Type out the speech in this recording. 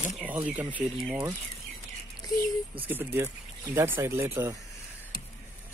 Not all, you can feed more. Just keep it there. In that side later.